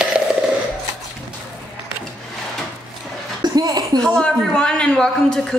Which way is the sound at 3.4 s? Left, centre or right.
Right.